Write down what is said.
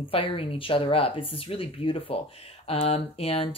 Firing each other up. It's just really beautiful. And